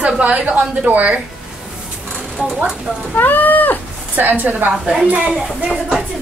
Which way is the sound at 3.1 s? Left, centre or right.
Left.